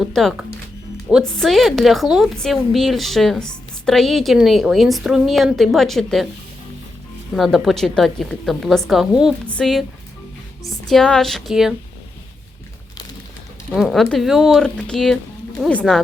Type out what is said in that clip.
Так. Оце для хлопців більше. Строительні інструменти, бачите, надо почитати, які там плоскогубці, стяжки, отвертки. Не знаю.